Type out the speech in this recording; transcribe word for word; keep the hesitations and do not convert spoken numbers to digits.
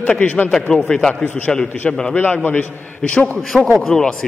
Jöttek és mentek próféták Krisztus előtt is ebben a világban, és, és sok, sokakról azt.